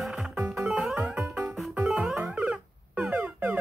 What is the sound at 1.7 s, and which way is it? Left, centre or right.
Music, centre.